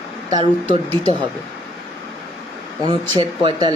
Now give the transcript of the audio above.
তার উত্তর দিতে হবে। অনুচ্ছেদ 45।